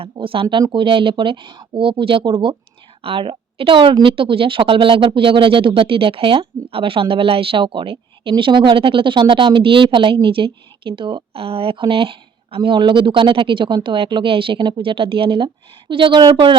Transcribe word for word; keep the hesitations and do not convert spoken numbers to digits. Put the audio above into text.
ও স্নান টান কইরা এলে পরে ও পূজা করব। আর এটা ওর নিত্য পূজা, সকালবেলা একবার পূজা করে যায় ধূপবাতি দেখাইয়া, আবার সন্ধ্যাবেলা এসাও করে। এমনি সময় ঘরে থাকলে তো সন্ধ্যাটা আমি দিয়েই ফেলাই নিজেই, কিন্তু এখনে আমি ওর লগে দোকানে থাকি যখন, তো এক লগে এসে এখানে পূজাটা দিয়ে নিলাম। পূজা করার পর।